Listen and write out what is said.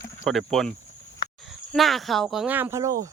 พอได้ป่น หน้าเขาก็งามพะโล